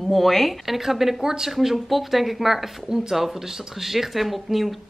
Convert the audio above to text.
Mooi. En ik ga binnenkort zeg maar zo'n pop denk ik maar even omtoveren. Dus dat gezicht helemaal opnieuw.